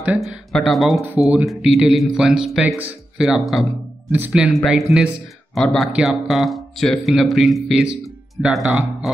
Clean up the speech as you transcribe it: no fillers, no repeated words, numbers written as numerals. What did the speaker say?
है। But about phone, detail info and specs, फिर आपका display and brightness और बाकी आपका जो है fingerprint, face data.